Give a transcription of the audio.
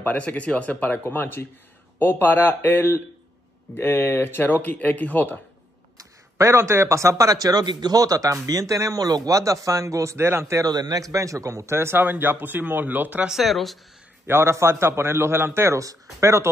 Parece que sí va a ser para el Comanche o para el Cherokee XJ. Pero antes de pasar para Cherokee XJ, también tenemos los guardafangos delanteros de Next Venture. Como ustedes saben, ya pusimos los traseros y ahora falta poner los delanteros. Pero